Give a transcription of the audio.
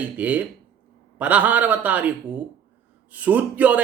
అయితే 16వ తారీఖు సూర్యోదయం.